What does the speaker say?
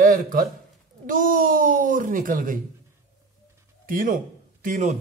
तैरकर दूर निकल गई। तीनों।